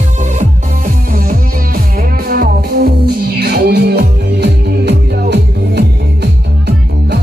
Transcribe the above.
無聊。